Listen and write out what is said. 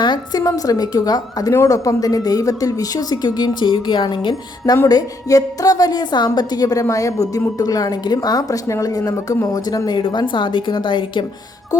Maximum ശ്രമിക്കുക. അതിനോടൊപ്പം തന്നെ ദൈവത്തിൽ വിശ്വസിക്കുകയും ചെയ്യുകയാണെങ്കിൽ നമ്മുടെ എത്ര വലിയ സാമ്പത്തികപരമായ ബുദ്ധിമുട്ടുകളാണെങ്കിലും ആ പ്രശ്നങ്ങളിൽ നിന്ന് നമുക്ക് മോചനം നേടുവാൻ സാധിക്കുന്നതായിരിക്കും.